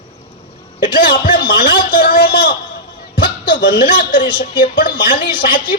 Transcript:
એટલે આપણે માના ચરણોમાં ફક્ત વંદના કરી શકીએ, પણ માની સાચી.